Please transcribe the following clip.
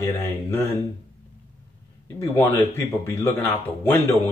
It ain't nothing. You be wondering if people be looking out the window when